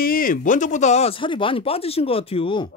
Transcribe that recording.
먼저보다 살이 많이 빠지신 것 같아요.